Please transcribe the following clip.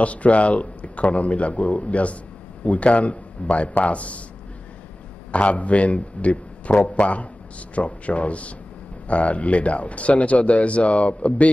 Industrial economy, like we can't bypass having the proper structures laid out. Senator, there's a big